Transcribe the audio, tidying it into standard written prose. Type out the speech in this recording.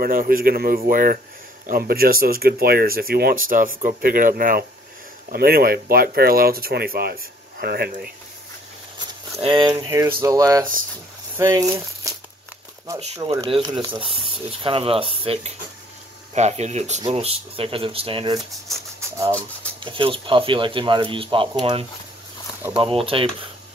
Know who's going to move where, but just those good players. If you want stuff, go pick it up now. Anyway, black parallel to 25, Hunter Henry. And here's the last thing. Not sure what it is, but it's kind of a thick package. It's a little thicker than standard. It feels puffy, like they might have used popcorn or bubble tape.